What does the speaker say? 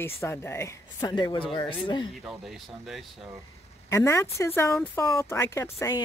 Sunday. Sunday was worse. I didn't eat all day Sunday, so. And that's his own fault. I kept saying,